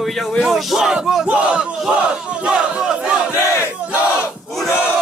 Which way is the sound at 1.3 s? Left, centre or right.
Centre.